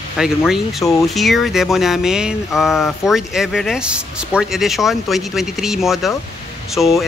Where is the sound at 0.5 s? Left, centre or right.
Centre.